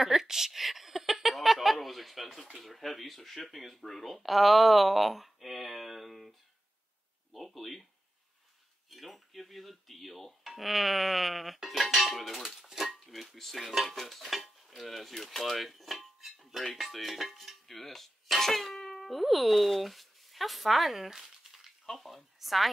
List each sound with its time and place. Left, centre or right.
0.0 s speech: centre
7.3 s speech: centre
8.9 s speech: centre
21.1 s crumpling: centre
21.8 s a woman's voice: centre